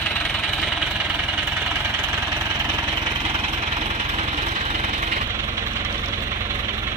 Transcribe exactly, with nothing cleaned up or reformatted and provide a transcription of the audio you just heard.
(no speech)